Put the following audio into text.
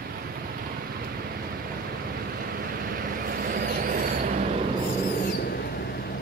(no speech)